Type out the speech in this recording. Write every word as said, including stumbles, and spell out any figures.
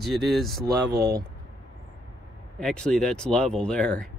It is level. Actually, that's level there.